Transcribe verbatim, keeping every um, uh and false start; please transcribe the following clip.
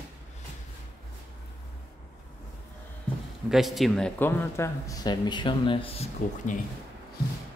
Гостиная комната, совмещенная с кухней.